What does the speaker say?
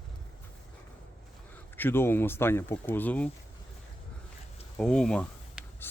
В чудовому стані по кузову. Гума.